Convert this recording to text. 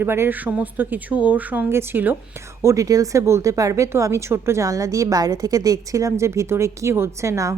বারের সমস্ত কিছু ওর সঙ্গে ছিল, ও ডিটেলসে বলতে পারবে। তো আমি ছোট্ট জানলা দিয়ে বাইরে থেকে দেখছিলাম যে ভিতরে কি হচ্ছে না।